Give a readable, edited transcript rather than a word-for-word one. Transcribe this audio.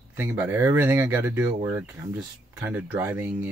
Thinking about everything I got to do at work. I'm just kind of driving.